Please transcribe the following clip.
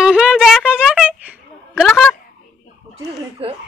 जायाखै जायाखै, गोलाव खालाम।